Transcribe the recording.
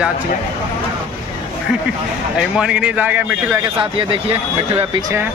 जा चुके हैं। मोहन गिनी जा गया मिट्टू भैया के साथ। ये देखिए मिट्टू भैया पीछे हैं।